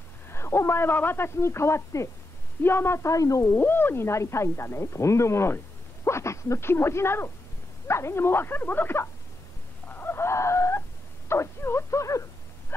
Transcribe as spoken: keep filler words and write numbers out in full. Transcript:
お前は私に代わって邪馬台の王になりたいんだね。とんでもない。私の気持ちなど誰にもわかるものか。年を取る。